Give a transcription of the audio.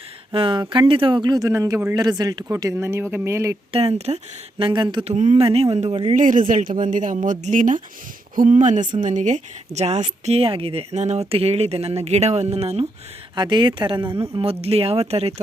ಖಂಡಿತವಾಗ್ಲೂ ಅದು ನನಗೆ ಒಳ್ಳೆ ರಿಸಲ್ಟ್ ಕೊಟ್ಟಿದೆ. ನಾನು ಇವಾಗ ಮೇಲೆ ಇಟ್ಟ ನಂತರ ನನಗಂತೂ ತುಂಬಾ ಒಂದು ಒಳ್ಳೆಯ ರಿಸಲ್ಟ್ ಬಂದಿದೆ. ಆ ಮೊದಲಿನ ಹುಮ್ಮನಸ್ಸು ನನಗೆ ಜಾಸ್ತಿಯೇ ಆಗಿದೆ. ನಾನು ಅವತ್ತು ಹೇಳಿದ್ದೆ, ನನ್ನ ಗಿಡವನ್ನು ನಾನು ಅದೇ ಥರ ನಾನು ಮೊದಲು ಯಾವ ಥರ ಇತ್ತು.